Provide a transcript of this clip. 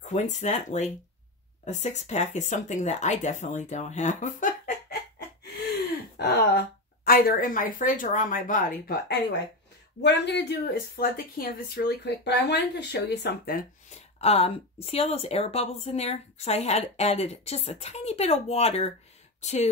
Coincidentally, a six pack is something that I definitely don't have. Either in my fridge or on my body. But anyway, what I'm going to do is flood the canvas really quick, but I wanted to show you something. See all those air bubbles in there? Because I had added just a tiny bit of water to